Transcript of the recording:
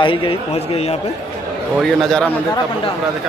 आ ही गई, पहुंच गए यहाँ पे। और ये नज़ारा मंदिर का पूरा देखा।